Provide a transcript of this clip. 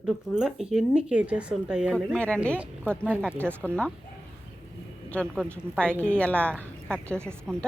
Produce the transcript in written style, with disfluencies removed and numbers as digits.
రూపంలో ఎన్ని కేజెస్ ఉంటాయి అనేది కొత్తిమీర అండి, కొత్తిమీర కట్ చేసుకుందాం. కొంచెం పైకి ఎలా కట్ చేసేసుకుంటే.